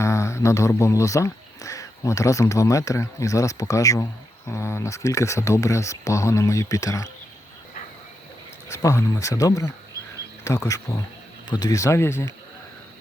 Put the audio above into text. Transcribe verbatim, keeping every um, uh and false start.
Над горбом лоза. От разом два метри. І зараз покажу, наскільки все добре з пагонами Юпітера. З пагонами все добре. Також по, по дві зав'язі.